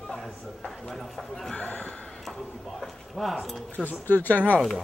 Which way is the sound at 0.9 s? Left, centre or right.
Centre.